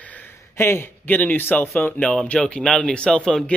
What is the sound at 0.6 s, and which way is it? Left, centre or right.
Speech, left.